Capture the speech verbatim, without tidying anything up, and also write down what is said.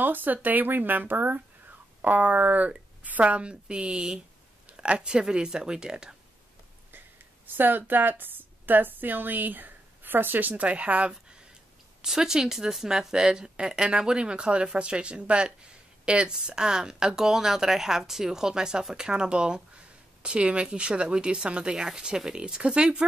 Most that they remember are from the activities that we did. So that's that's the only frustrations I have switching to this method, and I wouldn't even call it a frustration, but it's um, a goal now that I have to hold myself accountable to making sure that we do some of the activities, because they